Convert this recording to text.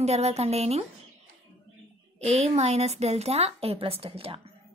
Interval containing a minus delta, a plus delta.